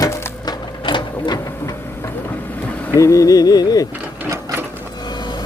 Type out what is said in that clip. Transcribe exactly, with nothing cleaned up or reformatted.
นี่นี่นี่นี่นี่